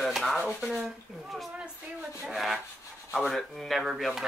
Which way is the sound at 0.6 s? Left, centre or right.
Centre.